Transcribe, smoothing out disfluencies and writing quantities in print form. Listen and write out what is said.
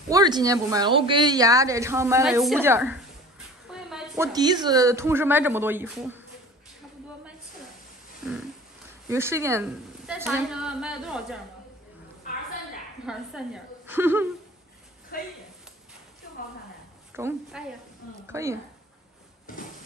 我是今年不买了，我给丫这厂买了有5件儿。我第一次同时买这么多衣服。差不多买齐了。嗯，因为时间。咱上一场买了多少件吗？23件。23件。可以，挺好看的。中。哎呀。可以。